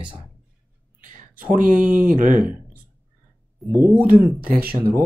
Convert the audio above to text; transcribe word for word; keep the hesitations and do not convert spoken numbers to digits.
소리를 모든 direction으로.